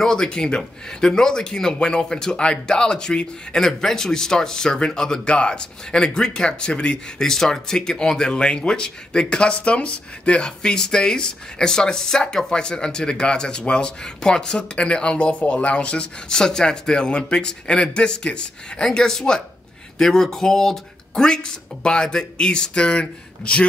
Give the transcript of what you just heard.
Northern Kingdom. The Northern Kingdom went off into idolatry and eventually started serving other gods. In the Greek captivity, they started taking on their language, their customs, their feast days, and started sacrificing unto the gods as well, partook in their unlawful allowances, such as the Olympics and the discus. And guess what? They were called Greeks by the Eastern Jews.